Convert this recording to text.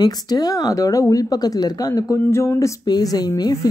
Next அதோட உள்பக்கத்தில் இருக்க அந்த கொஞ்சோண்டு ஸ்பேஸையுமே ஃபில்.